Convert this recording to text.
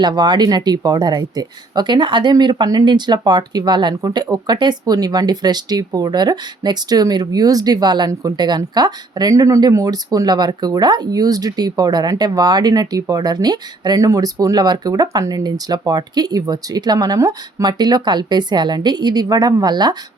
ఇలా వాడిన tea powder అయితే, ఓకేనా. అదే మీరు 12 ఇంచుల పాట్కి ఇవ్వాలనుకుంటే ఒక్కటే స్పూన్ ఇవ్వండి fresh tea powder. Next మీరు యూజ్డ్ ఇవ్వాలనుకుంటే కనుక 2 నుండి 3 స్పూన్ల వరకు కూడా used tea powder, అంటే వాడిన టీ పౌడర్ని 2-3 స్పూన్ల వరకు కూడా 12 ఇంచుల పాట్కి ఇవ్వచ్చు. ఇట్లా మనము మట్టిలో కలిపేసేయాలండి. ఇది ఇవ్వడం వల్ల